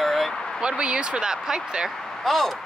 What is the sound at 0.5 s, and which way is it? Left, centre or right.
Speech, centre.